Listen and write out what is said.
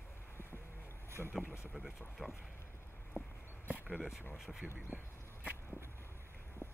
Se întâmplă să vedeți octave. Credeți-mă, o să fie bine.